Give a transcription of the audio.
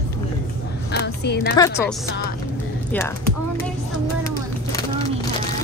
Oh, see, that's pretzels. What I thought. Yeah. Oh, there's the little ones Pepperoni.